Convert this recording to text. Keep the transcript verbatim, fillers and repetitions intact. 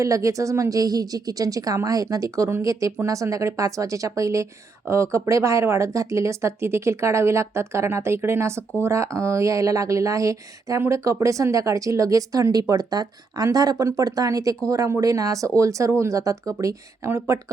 लगेचच म्हणजे ही जी किचनची कामं आहेत ना ती करून घेते. पुन्हा संध्याकाळी पाच वाजेच्या पहिले कपडे बाहेर वाळत घातलेले असतात, ती देखील काढावी लागतात, कारण आता इकडे ना असं कोहरा यायला लागलेला आहे, त्यामुळे कपडे संध्याकाळची लगेच थंडी पडतात, अंधार पण पडतं आणि ते कोहरामुळे ना असं ओलसर होऊन जातात कपडे, त्यामुळे पटकन.